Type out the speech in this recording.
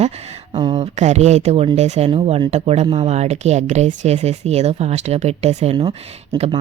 Curry అయితే వండేసాను. వంట కూడా మా వాడికి ఎగ్ రైస్ చేసేసి ఏదో ఫాస్ట్గా పెట్టేశాను. ఇంకా.